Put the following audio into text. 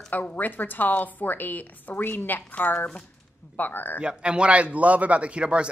Erythritol for a 3 net carb bar. Yep. And what I love about the keto bars,